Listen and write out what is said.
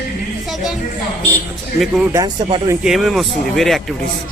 Second class. మీకు డ్యాన్స్తో పాటు ఇంకేమేమి వస్తుంది వేరే యాక్టివిటీస్?